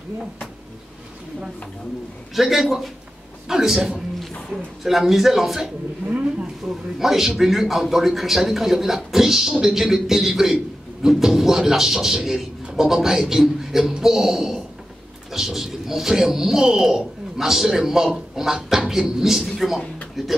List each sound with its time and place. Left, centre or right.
2.3 s a man's voice: centre
6.0 s speech: right
7.0 s a man's voice: centre